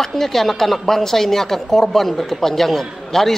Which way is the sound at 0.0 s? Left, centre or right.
Centre.